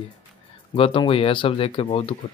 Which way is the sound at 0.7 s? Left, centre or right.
Left.